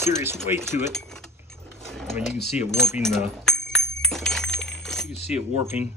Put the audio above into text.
Serious weight to it. I mean, you can see it warping. You can see it warping.